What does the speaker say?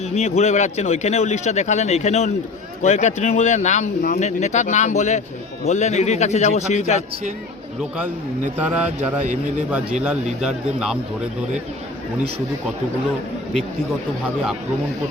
নিয়ে ঘুরে বেড়াচ্ছেন, ওইখানেও লিস্টটা দেখালেন, এখানেও কয়েকটা তৃণমূলের নাম, নেতার নাম বলে বললেন ইডির কাছে যাবো, সিবিআই যাচ্ছেন। লোকাল নেতারা যারা এমএলএ বা জেলার লিডারদের নাম ধরে ধরে উনি শুধু কতগুলো ব্যক্তিগতভাবে আক্রমণ।